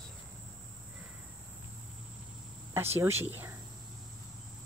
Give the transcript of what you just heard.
That's Yoshi.